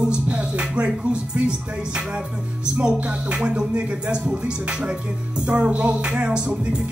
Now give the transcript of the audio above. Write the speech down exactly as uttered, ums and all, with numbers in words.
Goose passing, Grey Goose B stay slapping. Smoke out the window, nigga, that's police attracting. Third row down, so nigga.